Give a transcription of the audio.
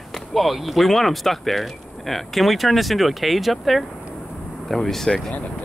Well, we want them stuck there. Yeah. Can we turn this into a cage up there? That would be sick.